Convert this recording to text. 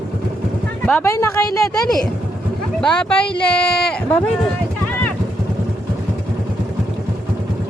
Babay na kay Le, dali. Bye-bye, Le. Bye-bye na.